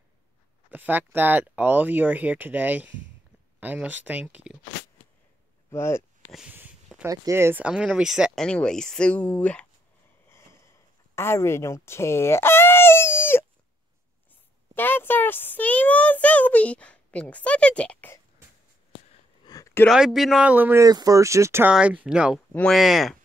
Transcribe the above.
The fact that all of you are here today, I must thank you. But the fact is, I'm gonna reset anyway, so I really don't care. Hey! That's our same old Zobi being such a dick. Could I be not eliminated first this time? No. Where?